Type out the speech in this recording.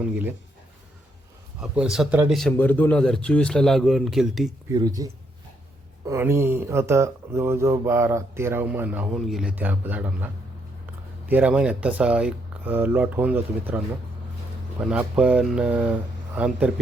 गेले. आपण 17 डिसेंबर 2024ला लागवण केली ती पेरूची आणि आता जवळजवळ 12-13 महिना होऊन गेले त्या झाडांना. 13 महिन्यात तसा एक लॉट होऊन जातो मित्रांनो. पण आपण आंतरपीक.